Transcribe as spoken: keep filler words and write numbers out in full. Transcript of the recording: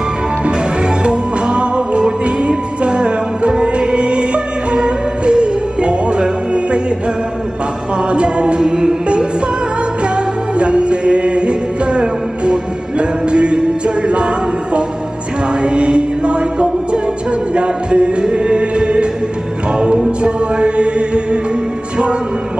共下蝴蝶相飛，我倆飛向白花中。比花緊，人席相伴，良緣最冷逢，齊來共追春日暖，陶醉春。